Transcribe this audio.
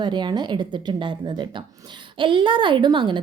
വരെയാണ് എടുത്തിട്ടുണ്ടായിരുന്നത് കേട്ടോ. എല്ലാ റൈഡും അങ്ങനെ.